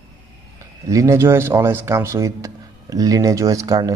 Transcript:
LineageOS always comes with LineageOS kernel.